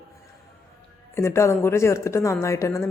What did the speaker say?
എന്നിട്ട് അതും കൂടെ ചേർത്തിട്ട് നന്നായിട്ട് തന്നെ ഒന്ന്